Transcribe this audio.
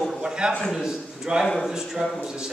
What happened is the driver of this truck was a